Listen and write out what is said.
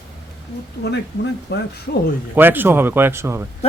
অনেক, মানে কয়েকশো হয়ে যায়। কয়েকশো হবে, কয়েকশো হবে।